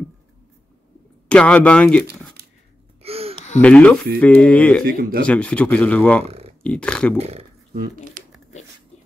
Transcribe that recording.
Carabingue. Mélofée. Comme d'hab. Ça fait toujours plaisir de le voir. Il est très beau.